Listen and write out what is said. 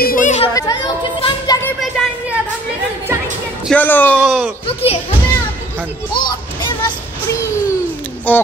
चलो किसी जगह पे जाएंगे अब हम, लेकिन जाएंगे। चलो रुकिए, हमें आपको किसी की Optimus.